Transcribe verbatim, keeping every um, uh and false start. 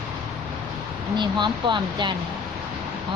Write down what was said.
อันนี้หอมป้อมจ้านี่